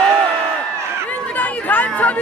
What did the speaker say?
민주당이 간첩.